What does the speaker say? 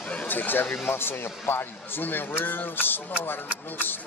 Takes every muscle in your body. Zoom in real slow, out of real slow.